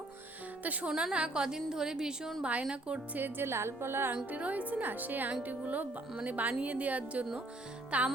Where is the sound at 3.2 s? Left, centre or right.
Right.